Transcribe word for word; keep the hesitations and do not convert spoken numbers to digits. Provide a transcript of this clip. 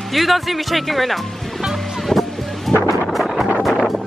You don't see me shaking right now.